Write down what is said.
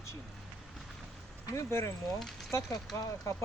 Чином. Ми беремо, так.